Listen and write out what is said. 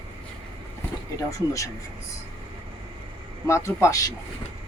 এটাও সুন্দর শাড়ি ফ্রেন্ডস, মাত্র 500।